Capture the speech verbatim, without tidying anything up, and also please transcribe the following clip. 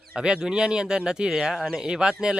હવે આ દુનિયાની અંદર નથી રહ્યા અને એ વાતને.